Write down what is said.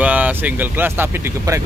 Dua single glass tapi digeprek.